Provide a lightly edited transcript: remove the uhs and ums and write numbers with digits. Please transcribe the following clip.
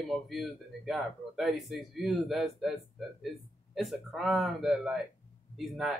More views than it got, bro. 36 views. It's a crime that like he's not.